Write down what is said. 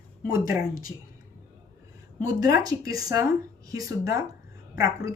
मुद्रांची. मुद्रा चिकित्सा ही सुद्धा प्राकृतिक.